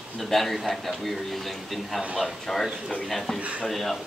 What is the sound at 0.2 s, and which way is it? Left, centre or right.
Speech, centre.